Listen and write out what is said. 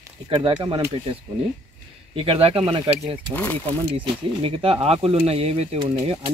ఇక్కడ దాకా మనం పెట్టేసుకుని ఇక్కడ దాకా మనం కట్ చేసుకొని ఈ కొమ్మని తీసేసి మిగతా ఆకులు ఉన్న ఏవైతే ఉన్నాయో.